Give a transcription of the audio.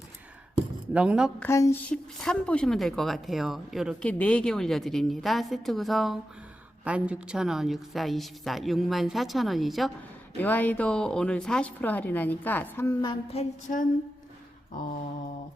넉넉한 13 보시면 될 것 같아요. 이렇게 4개 올려드립니다. 세트 구성 16,000원, 64, 24, 64,000원이죠. 이 아이도 오늘 40% 할인하니까 38,000,